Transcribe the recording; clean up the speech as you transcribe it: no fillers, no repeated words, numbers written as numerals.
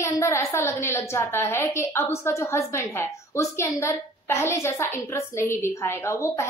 अंदर ऐसा लगने लग जाता है कि अब उसका जो हस्बैंड है उसके अंदर पहले जैसा इंटरेस्ट नहीं दिखाएगा, वो पहले।